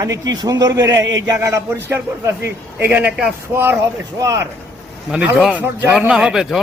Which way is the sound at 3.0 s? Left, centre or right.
Centre.